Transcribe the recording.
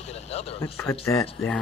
I put that down.